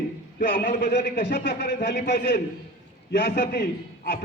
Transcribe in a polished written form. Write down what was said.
किंवा अंमलबजावणी कशा प्रकारे झाली पाहिजे यासाठी.